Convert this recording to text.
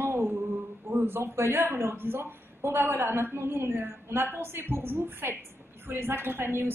Aux employeurs en leur disant bon bah voilà, maintenant nous on a pensé pour vous, faites. Il faut les accompagner aussi.